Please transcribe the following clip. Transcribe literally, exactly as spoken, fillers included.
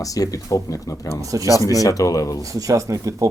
Нас є підпопник, ну прям Сучасний- вісімдесятого левелу. Сучасний.